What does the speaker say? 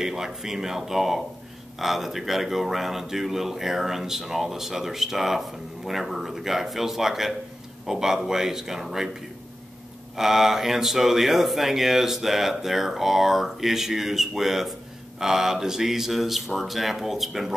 Like female dog, that they've got to go around and do little errands and all this other stuff, and whenever the guy feels like it, oh, by the way, he's going to rape you. And so the other thing is that there are issues with diseases. For example, it's been brought